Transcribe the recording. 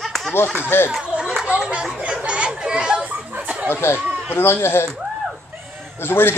He lost his head. Okay, put it on your head. There's a way to